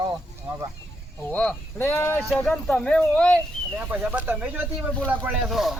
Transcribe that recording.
હા બા. ઓહો. લે સગન, તમે હોય? એટલે પછી બા તમે જોતી બોલા પડ્યા છો.